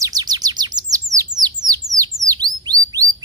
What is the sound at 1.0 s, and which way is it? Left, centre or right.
Bird, centre.